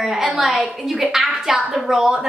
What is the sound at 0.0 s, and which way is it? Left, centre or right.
A woman's voice, centre.